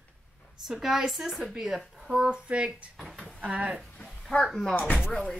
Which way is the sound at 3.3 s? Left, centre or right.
Right.